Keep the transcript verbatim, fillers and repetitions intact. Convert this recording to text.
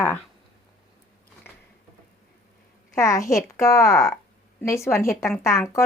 ค่ะ เห็ดก็ ในส่วนเห็ดต่างๆก็